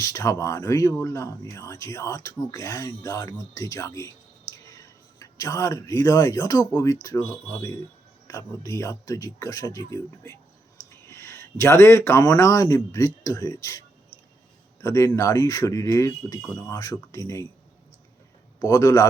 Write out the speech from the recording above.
নিষ্ঠাবান, ওই যে বললাম আমি আজ আত্মজ্ঞান তার মধ্যে জাগে, যার হৃদয় যত পবিত্র হবে তার মধ্যেই আত্মজিজ্ঞাসা জেগে উঠবে। যাদের কামনা নিবৃত্ত হয়েছে তাদের নারী শরীরের প্রতি কোনো আসক্তি নেই। পদলাভ।